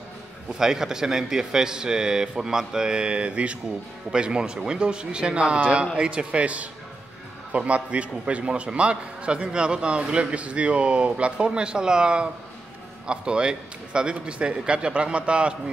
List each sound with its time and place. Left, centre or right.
0.5 s a man's voice: centre